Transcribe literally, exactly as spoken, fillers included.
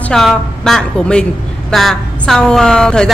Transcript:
Cho bạn của mình. Và sau thời gian.